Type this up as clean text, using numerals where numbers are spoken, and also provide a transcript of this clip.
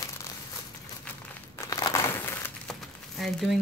I'm doing